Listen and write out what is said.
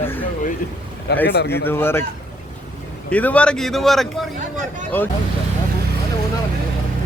Eid Mubarak, Eid Mubarak, Eid Mubarak.